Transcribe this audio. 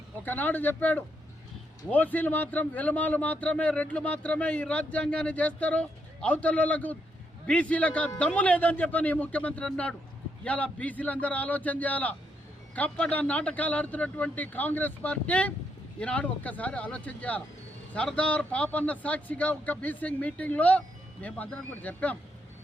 ఒకనాడు చెప్పాడు, ఓసీలు మాత్రం, వెలమాలు మాత్రమే, రెడ్లు మాత్రమే ఈ రాజ్యాంగాన్ని చేస్తారు, అవతలకు బీసీలకు దమ్ము లేదని చెప్పని ముఖ్యమంత్రి అన్నాడు. ఇలా బీసీలందరూ ఆలోచన చేయాలా? కప్పట నాటకాలు ఆడుతున్నటువంటి కాంగ్రెస్ పార్టీ ఈనాడు ఒక్కసారి ఆలోచన చేయాలి. సర్దార్ పాపన్న సాక్షిగా ఒక బీసీ మీటింగ్లో మేమందరం కూడా చెప్పాం.